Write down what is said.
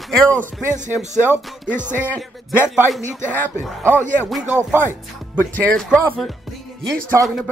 Errol Spence himself is saying that fight needs to happen. Oh, yeah, we gonna fight. But Terence Crawford, he's talking about.